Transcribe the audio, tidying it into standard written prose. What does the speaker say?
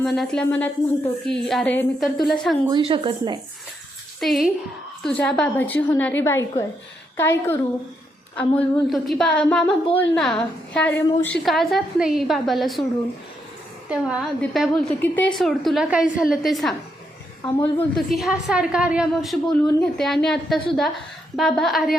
मनातल्या मनात म्हणतो की अरे, मी तर तुला सांगूही शकत नाही, ते तुझ्या बाबाची होणारी बायको आहे, काय करू? अमोल बोलतो की मामा बोल ना, ह्या आर्या मावशी का जात नाही बाबाला सोडून? तेव्हा दिप्या बोलतो की ते सोड, तुला काय झालं ते सांग. अमोल बोलतो की ह्या सारखा आर्या मावशी बोलवून घेते आणि आत्तासुद्धा बाबा आर्या.